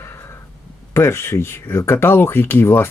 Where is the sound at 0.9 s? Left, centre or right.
Left.